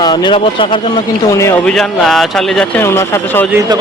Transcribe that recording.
নিরাপদ রাখার জন্য কিন্তু উনি অভিযান চালিয়ে যাচ্ছেন। ওনার সাথে সহযোগিতা।